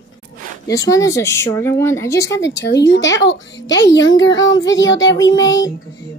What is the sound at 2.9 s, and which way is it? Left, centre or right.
A woman's voice, left.